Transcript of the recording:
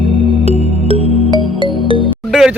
Food കഴിച്ച്.